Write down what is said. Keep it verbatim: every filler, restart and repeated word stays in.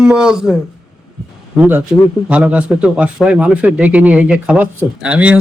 আছে। হুম, তুমি খুব ভালো কাজ করছো, অসহায় মানুষের ডেকে নিয়ে এই যে খাওয়াচ্ছ। আমি।